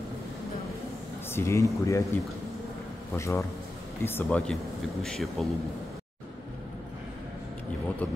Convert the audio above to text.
Сирень, курятник, пожар и собаки, бегущие по лугу. И вот одна.